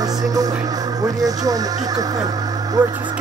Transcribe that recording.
Single way, whether you're enjoying the eco-friendly, or just.